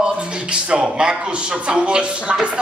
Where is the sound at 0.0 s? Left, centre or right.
Right.